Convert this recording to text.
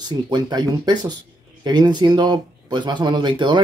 51 pesos, que vienen siendo pues más o menos $20.